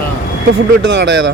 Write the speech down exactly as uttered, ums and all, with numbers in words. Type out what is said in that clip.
ഇപ്പോൾ ഫുഡ് കിട്ടുന്ന കട ഏതാ?